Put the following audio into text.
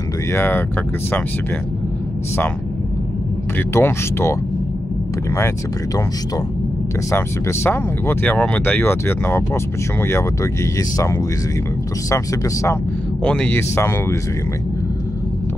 Я как и сам себе сам. При том, что, понимаете, при том, что я сам себе сам, и вот я вам и даю ответ на вопрос, почему я в итоге есть самый уязвимый. Потому что сам себе сам, он и есть самый уязвимый.